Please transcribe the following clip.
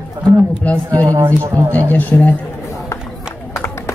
Gramoplast Győri Vízisport Egyesület.